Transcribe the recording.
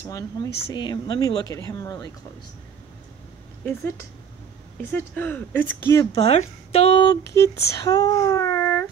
One. Let me see him. Let me look at him really close. Is it? Is it? It's Gilberto Guitar.